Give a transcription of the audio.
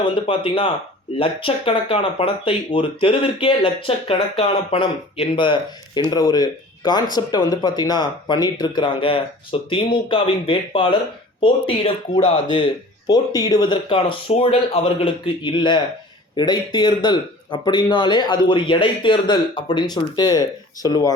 வந்து பார்த்தீங்கன்னா லட்சக்கணக்கான பணத்தை, ஒரு தெருவிற்கே லட்சக்கணக்கான பணம் என்ற ஒரு கான்செப்டை வந்து பார்த்தீங்கன்னா பண்ணிட்டு இருக்கிறாங்க. ஸோ திமுகவின் வேட்பாளர் போட்டியிடக்கூடாது, போட்டியிடுவதற்கான சூழல் அவர்களுக்கு இல்லை. இடைத்தேர்தல் அப்படின்னாலே அது ஒரு இடைத்தேர்தல் அப்படின்னு சொல்லிட்டு சொல்லுவாங்க.